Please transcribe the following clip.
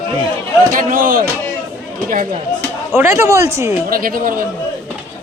ওটাই তো বলছি। ওটা খেতে পারবেন না।